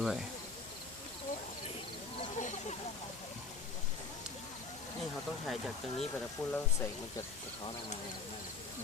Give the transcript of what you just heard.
ด้วย นี่เขาต้องถ่ายจากตรงนี้ไปแล้วพูดแล้วแสงมันจะสะท้อนออกมาไงมาก